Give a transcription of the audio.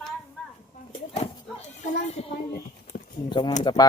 กำลังจะไป กำลังจะไป